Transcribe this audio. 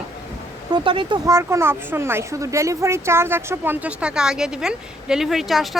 প্রতারিত হওয়ার কোনো অপশন নাই। শুধু ডেলিভারি চার্জ 150 টাকা আগে দিবেন, ডেলিভারি চার্জটা।